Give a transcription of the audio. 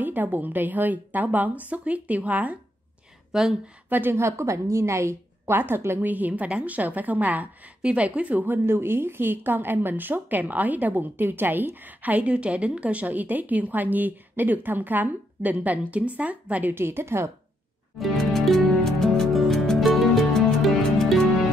Đau bụng đầy hơi, táo bón, xuất huyết tiêu hóa. Vâng, và trường hợp của bệnh nhi này quả thật là nguy hiểm và đáng sợ phải không ạ? Vì vậy quý phụ huynh lưu ý khi con em mình sốt kèm ói, đau bụng tiêu chảy, hãy đưa trẻ đến cơ sở y tế chuyên khoa nhi để được thăm khám, định bệnh chính xác và điều trị thích hợp.